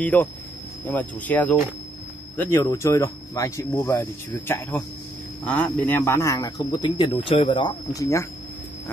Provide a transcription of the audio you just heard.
Thôi. Nhưng mà chủ xe vô rất nhiều đồ chơi rồi, và anh chị mua về thì chỉ việc chạy thôi. Đó, bên em bán hàng là không có tính tiền đồ chơi vào đó anh chị nhá.